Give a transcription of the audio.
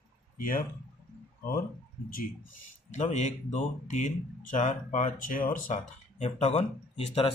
F और जी, मतलब 1 2 3 4 5 6 और 7 हेप्टागन इस तरह।